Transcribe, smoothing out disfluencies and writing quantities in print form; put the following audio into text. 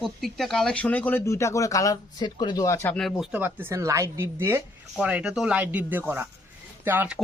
প্রত্যেকটা কালেকশনে করে দুইটা করে কালার সেট করে দেওয়া আছে, আপনারা বুঝতে পারতেছেন। লাইট ডিপ দিয়ে করা, এটা তো লাইট ডিপ দিয়ে করা। আর।